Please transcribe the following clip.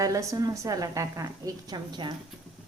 लसूण मसाला टाका 1 चमचा.